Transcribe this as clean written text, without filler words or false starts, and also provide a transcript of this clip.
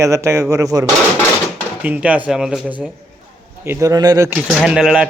1000 টাকা করে পড়বে। তিনটা আছে আমাদের কাছে। এই ধরনেরও কিছু হ্যান্ডেল।